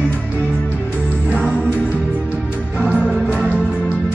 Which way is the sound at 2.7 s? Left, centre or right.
Right.